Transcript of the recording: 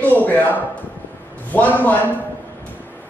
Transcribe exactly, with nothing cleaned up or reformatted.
तो हो गया वन वन।